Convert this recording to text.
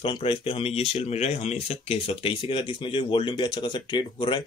Price पे हमें ये शेयर मिल रहा है, हम ऐसा कह सकते हैं। इसी के साथ इसमें जो वॉल्यूम भी अच्छा खासा ट्रेड हो रहा है।